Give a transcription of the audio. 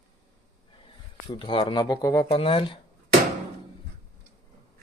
Тут гарна бокова панель.